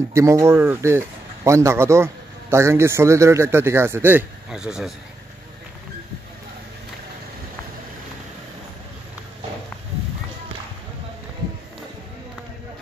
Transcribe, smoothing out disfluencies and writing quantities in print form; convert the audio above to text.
Dimapur te ban thaka toh tai khan ke solidarity ekta dikhai ase de. Acha, acha, acha.